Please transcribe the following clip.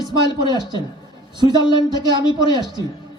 ইসমাইল পড়ে আসছেন, সুইজারল্যান্ড থেকে আমি পড়ে আসছি।